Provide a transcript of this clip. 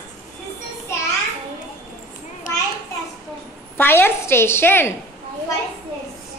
This is a fire station. Fire station.